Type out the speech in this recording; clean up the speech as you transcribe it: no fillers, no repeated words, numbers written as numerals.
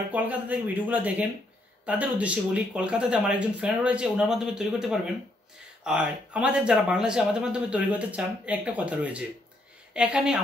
কলকাতা থেকে ভিডিওগুলো দেখেন তাদের উদ্দেশ্যে বলি, কলকাতাতে আমার একজন ফ্রেন্ড রয়েছে, ওনার মাধ্যমে তৈরি করতে পারবেন। আর আমাদের যারা বাংলাদেশে আমাদের মাধ্যমে তৈরি করতে চান, একটা কথা রয়েছে, এখানে।